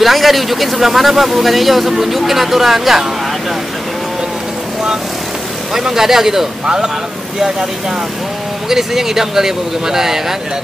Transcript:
Bilangnya nggak diunjukin sebelah mana Pak bubur kacang hijau, sebelum unjukin aturan nggak? Nggak ada, udah tutup semua. Oh emang nggak ada gitu? Malam dia nyarinya. Oh, mungkin istrinya ngidam kali ya Pak, bagaimana ya kan?